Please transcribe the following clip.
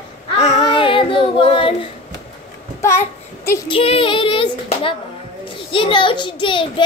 I am the one, but the kid is not. You know what you did, baby.